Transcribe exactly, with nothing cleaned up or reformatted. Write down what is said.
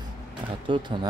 아, 또 더.